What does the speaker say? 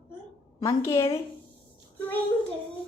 Monkey ఏది?